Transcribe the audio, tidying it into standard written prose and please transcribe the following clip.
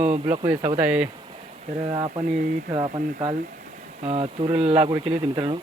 ब्लॉगमध्ये स्वागत आहे. तर आपण इथं आपण काल तूर लागवड केली होती मित्रांनो.